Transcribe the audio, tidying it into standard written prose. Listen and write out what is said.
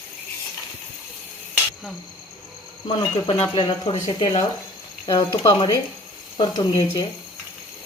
हां, मनुके पण आपल्याला थोडेसे तेलावर तुपामध्ये परतून घ्यायचे.